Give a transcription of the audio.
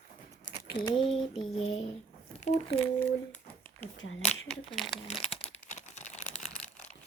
Clay দিয়ে পুতুল। তো চলো শুরু করা যাক।